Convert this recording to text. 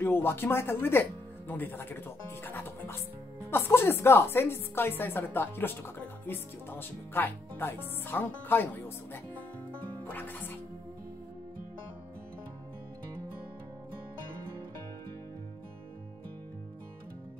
量をわきまえた上で飲んでいただけるといいかなと思います。少しですが、先日開催されたヒロシと隠れ家ウイスキーを楽しむ会第3回の様子をね、ご覧ください。